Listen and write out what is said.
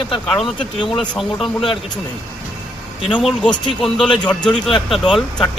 তার কারণ হচ্ছে তৃণমূলের সংগঠন বলে আর কিছু নেই। তৃণমূল গোষ্ঠী কোন্দলে জর্জরিত একটা দল, চারটে।